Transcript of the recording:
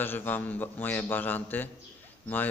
Pokażę Wam moje bażanty.